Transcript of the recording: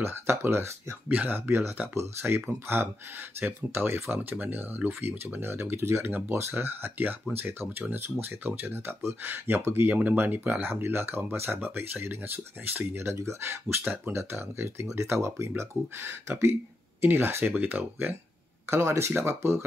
Tak apalah, ya, biarlah, biarlah, tak apa. Saya pun faham. Saya pun tahu Eva macam mana, Luffy macam mana, dan begitu juga dengan bos lah, Atiah pun saya tahu macam mana, semua saya tahu macam mana, tak apa. Yang pergi, yang menemani pun alhamdulillah kawan sahabat baik saya dengan isterinya dan juga ustaz pun datang. Saya tengok dia tahu apa yang berlaku. Tapi inilah saya bagi tahu kan. Kalau ada silap apa,